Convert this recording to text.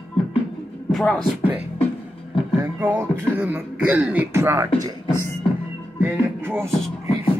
Prospect and go to the McKinley Projects and across the street.